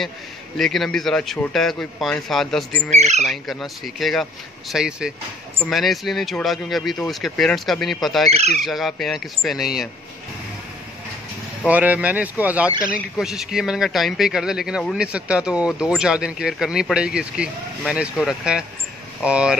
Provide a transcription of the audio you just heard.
लेकिन अभी ज़रा छोटा है, कोई 5, 7, 10 दिन में ये फ्लाइंग करना सीखेगा सही से। तो मैंने इसलिए नहीं छोड़ा क्योंकि अभी तो इसके पेरेंट्स का भी नहीं पता है कि किस जगह पे हैं किस पे नहीं है। और मैंने इसको आज़ाद करने की कोशिश की है, मैंने कहा टाइम पे ही कर दे, लेकिन उड़ नहीं सकता, तो 2-4 दिन केयर करनी पड़ेगी इसकी। मैंने इसको रखा है और।